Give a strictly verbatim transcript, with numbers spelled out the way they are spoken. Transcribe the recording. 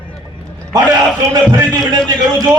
માટે આપ સૌને ફરીથી વિનંતી કરું છું.